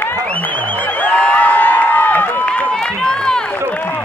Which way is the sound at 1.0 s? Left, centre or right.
Centre.